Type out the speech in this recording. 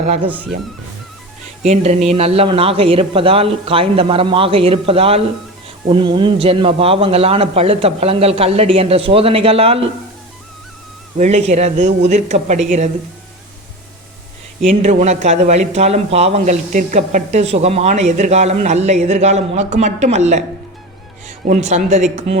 ரகசியம். இன்று நீ நல்லவனாக இருப்பதால், காய்ந்த மரமாக இருப்பதால், உன் முன் ஜென்ம பாவங்களான பழுத்த பழங்கள் கல்லடி என்ற சோதனைகளால் விழுகிறது, உதிர்க்கப்படுகிறது. இன்று உனக்கு அது வலித்தாலும் பாவங்கள் தீர்க்கப்பட்டு சுகமான எதிர்காலம், நல்ல எதிர்காலம் உனக்கு மட்டுமல்ல, உன் சந்ததிக்கும்.